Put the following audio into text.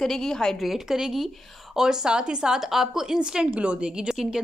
करेगी, हाइड्रेट करेगी और साथ ही साथ आपको इंस्टेंट ग्लो देगी। जो स्किन के।